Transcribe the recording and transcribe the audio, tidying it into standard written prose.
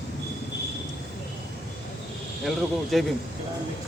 ಎಲ್ರಿಗೂ ಜೈ ಭೀಮ್.